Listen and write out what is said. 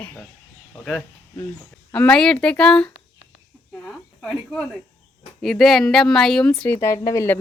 Okay. അമ്മായി എടുത്തേക്കാ. ഇത് എന്റെ അമ്മായിയും ശ്രീതാട്ടിന്റെ.